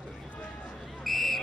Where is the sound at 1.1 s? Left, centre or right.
Centre.